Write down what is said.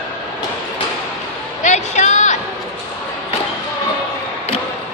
Good shot.